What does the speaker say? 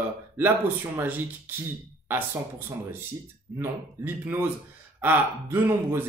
la potion magique qui a 100% de réussite. Non, l'hypnose a de nombreux